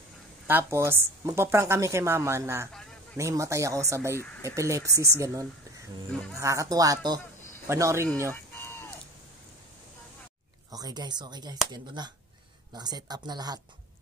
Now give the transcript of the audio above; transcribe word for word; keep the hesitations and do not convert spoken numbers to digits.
Tapos, magpa-prank kami kay mama na nahimatay ako sabay epilepsis, ganun. Hmm. Nakakatuwa to. Panoorin nyo. Okay guys, okay guys, ganito na. Nakaset up na lahat.